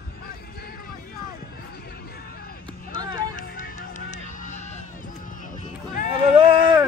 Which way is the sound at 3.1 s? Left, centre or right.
Left.